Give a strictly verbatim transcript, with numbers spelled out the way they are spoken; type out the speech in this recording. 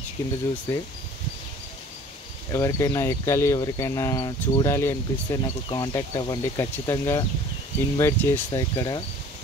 కింద చూస్తే. ఎవరికైనా ఎక్కాలి, ఎవరికైనా చూడాలి అనిపిస్తే నాకు కాంటాక్ట్ అవ్వండి, ఖచ్చితంగా ఇన్వైట్ చేస్తా ఇక్కడ.